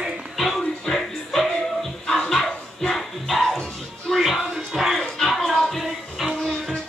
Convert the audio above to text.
Booty bitches. I like that. 300 pounds. I got big booty.